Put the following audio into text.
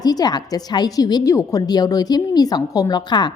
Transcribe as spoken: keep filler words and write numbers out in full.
ที่อยากจะใช้ชีวิตอยู่คนเดียวโดยที่ไม่มีสังคมหรอกค่ะ